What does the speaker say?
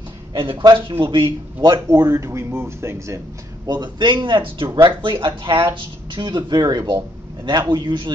And the question will be, what order do we move things in? Well, the thing that's directly attached to the variable, and that will usually